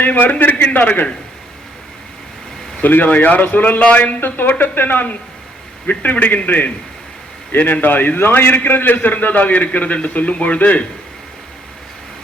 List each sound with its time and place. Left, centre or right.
0.0 s a man's voice: left
0.6 s speech: left
2.8 s speech: left
3.8 s a man's voice: left
4.4 s a man's voice: left
5.9 s a man's voice: left
9.2 s speech: left
9.6 s a man's voice: left